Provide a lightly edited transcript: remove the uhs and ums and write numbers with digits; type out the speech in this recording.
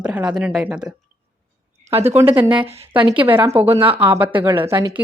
പ്രഹ്ലാദനുണ്ടായിരുന്നത്. അതുകൊണ്ട് തന്നെ തനിക്ക് വരാൻ പോകുന്ന ആപത്തുകൾ, തനിക്ക്